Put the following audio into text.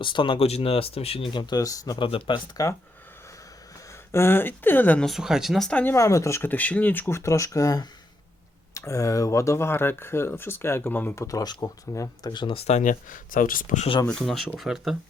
100 na godzinę z tym silnikiem to jest naprawdę pestka. I tyle, no słuchajcie, na stanie mamy troszkę tych silniczków, troszkę ładowarek, wszystkiego mamy po troszku, co nie? Także na stanie cały czas poszerzamy tu naszą ofertę.